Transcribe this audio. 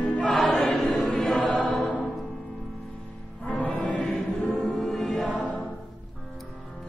Hallelujah. Hallelujah.